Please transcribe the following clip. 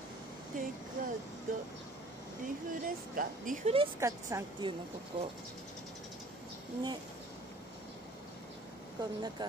テイクアウトリフレスカ、リフレスカさんっていうの、ここね。こんな感